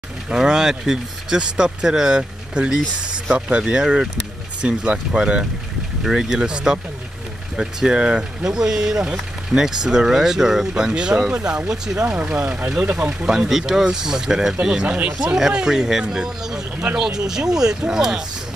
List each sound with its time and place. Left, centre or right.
0.3 s speech: centre
12.9 s speech: centre